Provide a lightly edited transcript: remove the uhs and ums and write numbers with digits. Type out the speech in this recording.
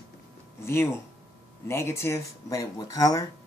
View, negative, but with color.